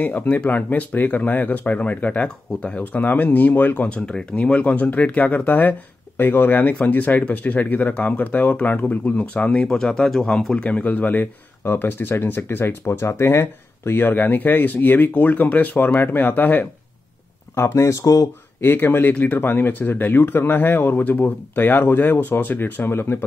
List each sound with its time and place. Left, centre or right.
0.0 s speech: left; by 2.8 s centre
2.8 s speech: left
3.8 s speech: left
9.5 s speech: centre
10.5 s speech: left
10.8 s speech: left
11.6 s speech: left
17.6 s speech: left
18.6 s speech: left